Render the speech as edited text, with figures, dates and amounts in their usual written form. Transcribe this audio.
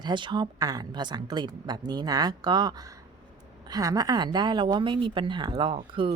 ถ้าชอบอ่านภาษาอังกฤษแบบนี้นะ ก็ หามาอ่านได้เราว่าไม่มีปัญหาหรอกคือ